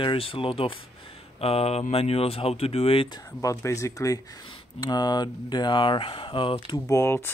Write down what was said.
There is a lot of manuals how to do it, but basically there are two bolts.